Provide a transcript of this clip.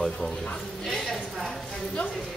Volume.